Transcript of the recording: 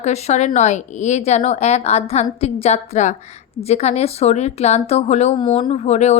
তারকেশ্বরে নয়, এ যেন এক আধ্যাত্মিক যাত্রা, যেখানে শরীর ক্লান্ত হলেও মন ভরে।